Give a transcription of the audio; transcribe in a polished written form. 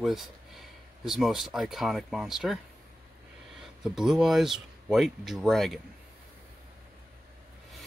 With his most iconic monster, the Blue Eyes White Dragon.